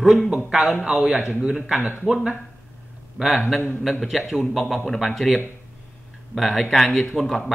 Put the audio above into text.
រុញបង្កើនឲ្យអាជំងឺនឹងកាន់តែធ្ងន់ណា។ បាទ នឹងបញ្ជាក់ជូនបងប្អូនបានជ្រាប។ បាទ ហើយការងារធ្ងន់ក៏